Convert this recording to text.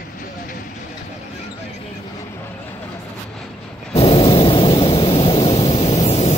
(no speech)